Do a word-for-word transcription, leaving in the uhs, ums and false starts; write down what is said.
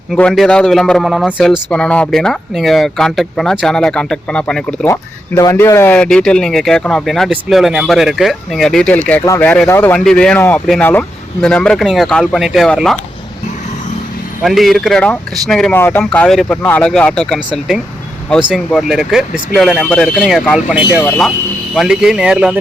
உங்கள் வண்டி ஏதாவது விளம்பரம் பண்ணணும், சேல்ஸ் பண்ணணும் அப்படின்னா நீங்கள் கான்டாக்ட் பண்ணால், சேனலை கான்டாக்ட் பண்ணால் பண்ணி கொடுத்துருவோம். இந்த வண்டியோட டீட்டெயில் நீங்கள் கேட்கணும் அப்படின்னா டிஸ்பிளேவில் நம்பர் இருக்குது, நீங்கள் டீட்டெயில் கேட்கலாம். வேறு ஏதாவது வண்டி வேணும் அப்படின்னாலும் இந்த நம்பருக்கு நீங்கள் கால் பண்ணிகிட்டே வரலாம். வண்டி இருக்கிற இடம் கிருஷ்ணகிரி மாவட்டம், காவேரிப்பட்டினம், அழகு auto consulting housing போர்டில் இருக்குது. டிஸ்பிளேவில் நம்பர் இருக்குது, நீங்கள் கால் பண்ணிகிட்டே வரலாம். வண்டிக்கு நேரில் வந்து.